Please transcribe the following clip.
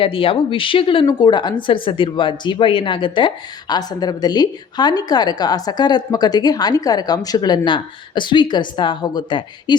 ಯಾವ ವಿಷಯಗಳನ್ನು ಕೂಡ ಅನುಸರಿಸದಿರುವ ಜೀವ ಏನಾಗುತ್ತೆ ಆ ಸಂದರ್ಭದಲ್ಲಿ ಹಾನಿಕಾರಕ, ಆ ಸಕಾರಾತ್ಮಕತೆಗೆ ಹಾನಿಕಾರಕ ಅಂಶಗಳನ್ನು ಸ್ವೀಕರಿಸ್ತಾ ಹೋಗುತ್ತೆ. ಈ.